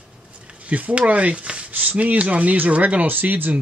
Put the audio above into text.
Before I sneeze on these oregano seeds and